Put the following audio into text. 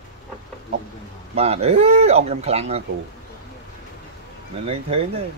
អុកបាទអេអុកខ្ញុំខ្លាំងណាស់គ្រូមិនលេងធេងទេ។